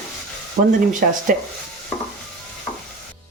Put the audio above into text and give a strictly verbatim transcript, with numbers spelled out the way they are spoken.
ಒಂದು ನಿಮಿಷ ಅಷ್ಟೇ.